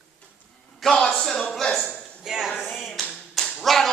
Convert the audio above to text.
God sent a blessing. Yes. Right.